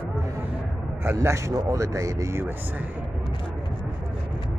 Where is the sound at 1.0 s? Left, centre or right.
Right.